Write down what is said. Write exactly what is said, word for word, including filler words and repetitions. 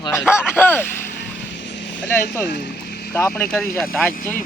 એટલે એ તો તાપણી કરી છે, ટાચ કેવી.